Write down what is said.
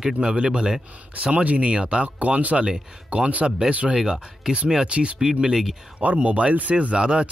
में अवेलेबल है, समझ ही नहीं आता कौन सा लें, कौन सा बेस्ट रहेगा, किस में अच्छी स्पीड मिलेगी और मोबाइल से ज़्यादा।